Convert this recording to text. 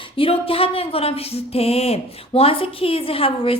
이렇게 하는 거랑 비슷해. Once kids have reached